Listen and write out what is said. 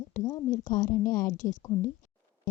మీరు కారాన్ని యాడ్ చేసుకోండి.